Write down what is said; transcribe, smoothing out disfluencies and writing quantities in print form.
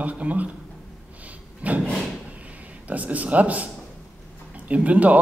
Gemacht. Das ist Raps im Winter.